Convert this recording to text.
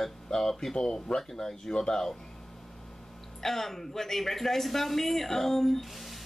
People recognize you about? What they recognize about me? Yeah.